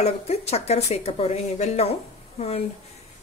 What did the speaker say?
அளவுக்கு சர்க்கரை சேர்க்க போகிறேன், வெல்லம்.